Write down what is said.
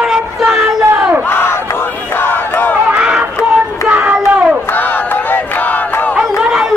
চালো, আগুন জ্বালো, লড়াই।